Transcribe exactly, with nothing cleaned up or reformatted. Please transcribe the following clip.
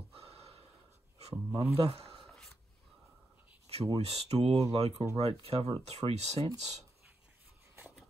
From Munda. Joy Store, local rate cover at three cents.